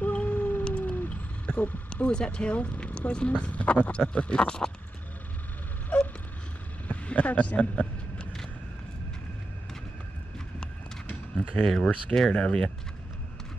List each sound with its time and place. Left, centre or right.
0.0 s howl: left
0.7 s a sound: left
2.0 s speech: centre
6.9 s vehicle: left
11.3 s speech: centre